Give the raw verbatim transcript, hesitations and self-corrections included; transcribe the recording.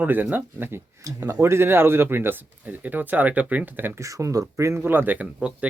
Design না নাকি? না, ওই ডিজাইনের আরো দুটো প্রিন্ট আছে। এই যে, এটা হচ্ছে আরেকটা প্রিন্ট। দেখেন কি সুন্দর প্রিন্টগুলো দেখেন প্রত্যেক।